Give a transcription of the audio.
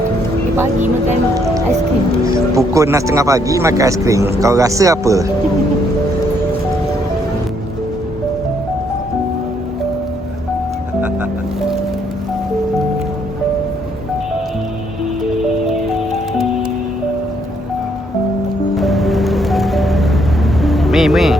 Pagi-pagi makan aiskrim. Pukul 6.30 pagi makan aiskrim. Kau rasa apa? Mi, Mi.